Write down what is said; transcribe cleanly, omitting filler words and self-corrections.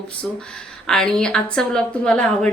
So. आणि आजचा vlog तुम्हाला आवडला.